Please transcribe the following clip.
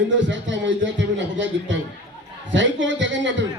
ఏందో చేస్తాము, ఇది చేస్తామని అబద్ధాలు చెప్తాము. సైకో జగన్ అంటారు.